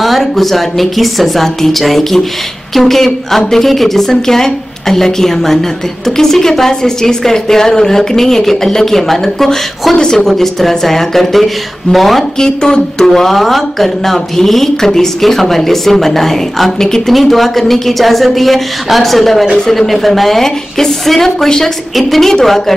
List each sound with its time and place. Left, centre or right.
0.0 s a woman's voice: centre
10.2 s speech: centre
12.4 s a woman's voice: centre